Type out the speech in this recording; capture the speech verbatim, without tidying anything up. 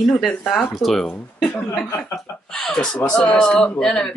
Dentátu. No to jo. Uh, já nevím.